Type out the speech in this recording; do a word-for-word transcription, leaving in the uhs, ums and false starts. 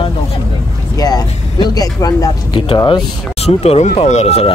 Yeah, we'll get Grandad to do guitars, सुटहरू पनि पाउँदो रहेछ।